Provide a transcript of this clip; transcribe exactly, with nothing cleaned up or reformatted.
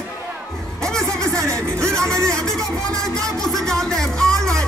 What was I saying? You know what I mean? Big up on that guy, pussy girl them. All right.